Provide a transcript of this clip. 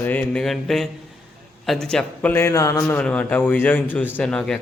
ఎందుకంటే అది చెప్పలేని ఆనందం అనమాట. వైజాగ్ని చూస్తే నాకు.